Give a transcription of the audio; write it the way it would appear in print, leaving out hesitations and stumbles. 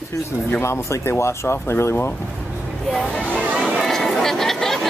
And your mom will think they wash off, and they really won't? Yeah.